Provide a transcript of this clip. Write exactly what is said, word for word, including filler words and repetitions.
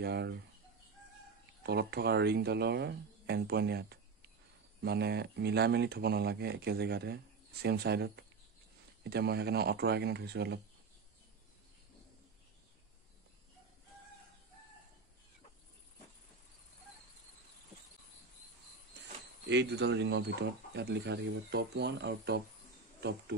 ইয়াৰ তলত থকা ৰিংডালৰ and point ইয়াত, মানে মিলাই মেলি থ'ব নালাগে, একে জেগাতে ছেম ছাইডত। এতিয়া মই সেইকাৰণে আঁতৰাই কিনে থৈছোঁ অলপ। এই দুডাল ৰিঙৰ ভিতৰত ইয়াত লিখা থাকিব টপ ওৱান আৰু top top two.